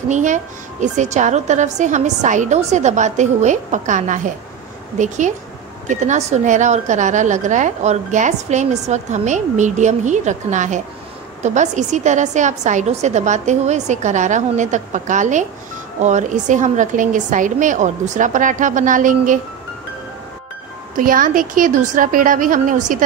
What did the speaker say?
है। इसे चारों तरफ से हमें साइडों से दबाते हुए पकाना है। देखिए कितना सुनहरा और करारा लग रहा है और गैस फ्लेम इस वक्त हमें मीडियम ही रखना है। तो बस इसी तरह से आप साइडों से दबाते हुए इसे करारा होने तक पका लें और इसे हम रख लेंगे साइड में और दूसरा पराठा बना लेंगे। तो यहाँ देखिए दूसरा पेड़ा भी हमने उसी तरह।